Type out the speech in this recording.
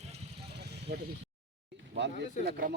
వాళ్ళు చెప్పిన క్రమం.